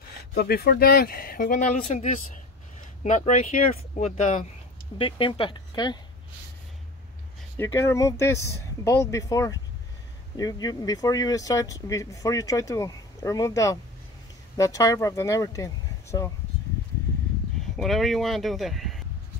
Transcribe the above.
But before that, we're gonna loosen this nut right here with the big impact, okay? You can remove this bolt before you try to remove the tie rod and everything. So whatever you want to do there.